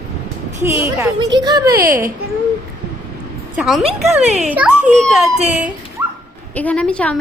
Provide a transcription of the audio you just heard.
ঠিক আছে। তুমি কি খাবে? চাউমিন খাবে? ঠিক আছে। এখানে আমি চাউমিন।